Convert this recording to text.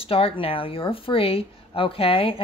Start now. You're free, okay?